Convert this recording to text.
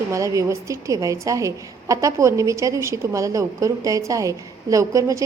तुम्हाला व्यवस्थित ठेवायचं आहे. आता पौर्णिमेच्या दिवशी तुम्हाला लवकर उठायचं आहे. लवकर म्हणजे.